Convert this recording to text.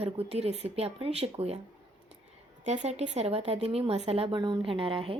घरगुती रेसिपी आपण शिकूया. त्यासाठी सर्वात आधी मी मसाला बनवून घेणार आहे.